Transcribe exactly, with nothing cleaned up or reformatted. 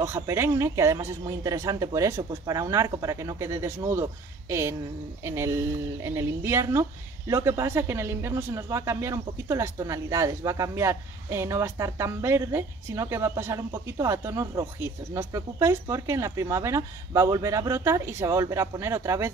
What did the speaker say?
Hoja perenne, que además es muy interesante por eso, pues para un arco, para que no quede desnudo en, en el, en el invierno. Lo que pasa que en el invierno se nos va a cambiar un poquito las tonalidades, va a cambiar, eh, no va a estar tan verde, sino que va a pasar un poquito a tonos rojizos. No os preocupéis porque en la primavera va a volver a brotar y se va a volver a poner otra vez.